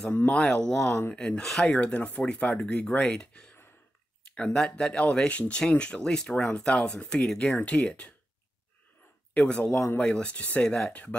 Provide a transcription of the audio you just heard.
A mile long and higher than a 45-degree grade. And that elevation changed at least around 1,000 feet, I guarantee it. It was a long way, let's just say that.